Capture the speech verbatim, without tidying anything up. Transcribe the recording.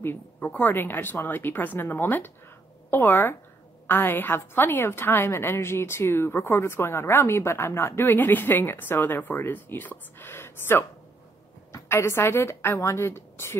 Be recording, I just want to like be present in the moment. Or I have plenty of time and energy to record what's going on around me, but I'm not doing anything, so therefore it is useless. So I decided I wanted to